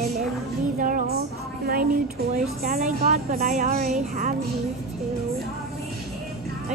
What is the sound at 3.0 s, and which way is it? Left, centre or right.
A woman's voice, right.